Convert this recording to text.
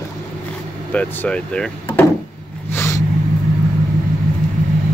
Bedside there.